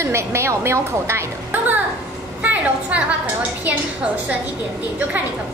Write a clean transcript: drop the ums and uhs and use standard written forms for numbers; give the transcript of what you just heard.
没有口袋的。如果泰隆穿的话，可能会偏合身一点点，就看你可。